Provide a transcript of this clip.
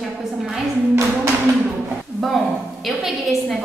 É a coisa mais linda do mundo. Bom, eu peguei esse negócio.